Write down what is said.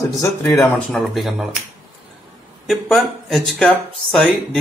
It is a three dimensional அப்படிங்கிறனால. இப்போ H cap psi.